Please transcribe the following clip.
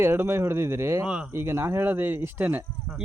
ಎರಡು ಮೈ ಹೊಡೆದಿದ್ರಿ. ಈಗ ನಾನು ಹೇಳೋದು ಇಷ್ಟೇನೆ.